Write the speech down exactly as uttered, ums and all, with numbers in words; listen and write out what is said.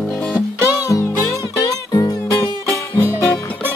(no speech)